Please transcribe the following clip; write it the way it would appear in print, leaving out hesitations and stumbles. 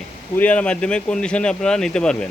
কুরিয়ারের মাধ্যমে কন্ডিশনে আপনারা নিতে পারবেন।